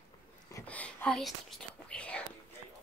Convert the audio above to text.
Ja jestem znowu.